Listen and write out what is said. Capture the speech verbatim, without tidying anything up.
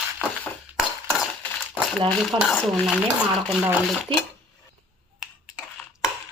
ఇలాగే కలుపుతూ ఉండండి, మాడకుండా ఉండిద్ది.